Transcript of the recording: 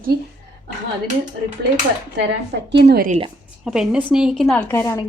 എനിക്ക് അതിന് റിപ്ലൈ തരാൻ പറ്റിയെന്ന് വരില്ല. അപ്പോൾ എന്നെ സ്നേഹിക്കുന്ന ആൾക്കാരാണെങ്കിൽ.